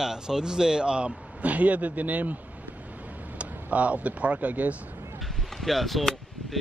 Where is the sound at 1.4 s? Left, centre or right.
Right.